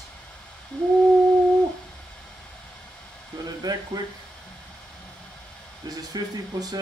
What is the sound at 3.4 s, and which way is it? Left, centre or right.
Speech, right.